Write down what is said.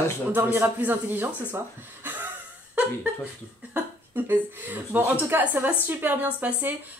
On dormira plus intelligent ce soir. Oui, toi surtout. Bon, en tout cas, ça va super bien se passer.